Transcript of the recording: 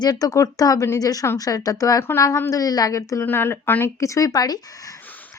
নিজের তো করতে হবে, নিজের সংসারটা। তো এখন আলহামদুলিল্লাহ আগের তুলনায় অনেক কিছুই পারি।